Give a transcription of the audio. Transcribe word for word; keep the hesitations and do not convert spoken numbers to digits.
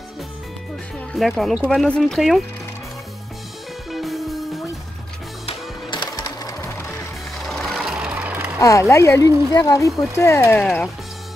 C'est trop cher. D'accord, donc on va dans un autre rayon? Mmh, oui. Ah, là, il y a l'univers Harry Potter.